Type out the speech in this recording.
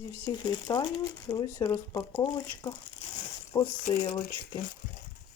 Всіх вітаю! І ось розпаковочка посилочки.